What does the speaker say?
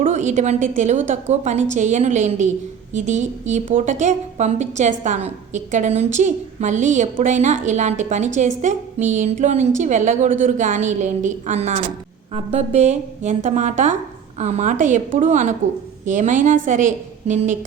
ఇటువంటి తెలివి తక్కువ పని చెయ్యనులెండి. ఇది ఈ పూటకే పంపించేస్తాను ఇక్కడి నుంచి. మళ్ళీ ఎప్పుడైనా ఇలాంటి పని చేస్తే మీ ఇంట్లో నుంచి వెళ్ళగొడుదురుగాని లెండి అన్నాను. అబ్బబ్బే! ఎంతమాట? ఆ మాట ఎప్పుడూ అనకు. ఏమైనా సరే నిన్నిక్కడ.